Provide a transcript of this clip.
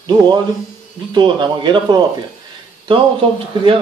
Do óleo do torno, a mangueira própria. Então, estamos criando.